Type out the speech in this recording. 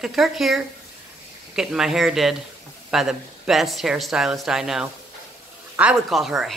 Kirk here, getting my hair did by the best hairstylist I know. I would call her a